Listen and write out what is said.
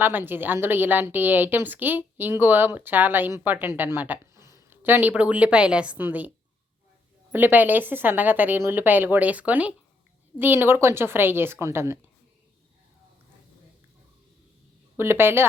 మంచిది. అందులో ఇలాంటి ఐటమ్స్కి ఇంగువ చాలా ఇంపార్టెంట్ అనమాట. చూడండి, ఇప్పుడు ఉల్లిపాయలు వేస్తుంది. ఉల్లిపాయలు వేసి సన్నగా తరిగిన ఉల్లిపాయలు కూడా వేసుకొని దీన్ని కూడా కొంచెం ఫ్రై చేసుకుంటుంది. ఉల్లిపాయలు.